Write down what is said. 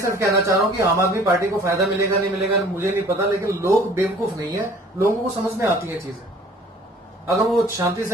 सिर्फ कहना चाह रहा हूं कि आम आदमी पार्टी को फायदा मिलेगा नहीं मिलेगा मुझे नहीं पता, लेकिन लोग बेवकूफ नहीं है, लोगों को समझ में आती है चीजें। अगर वो शांति से।